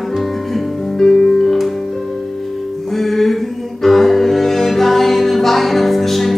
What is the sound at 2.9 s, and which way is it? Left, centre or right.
Music, centre.